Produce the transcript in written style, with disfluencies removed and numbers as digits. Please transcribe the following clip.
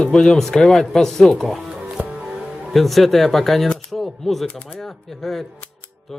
Будем вскрывать посылку. Пинцета я пока не нашел. Музыка моя играет.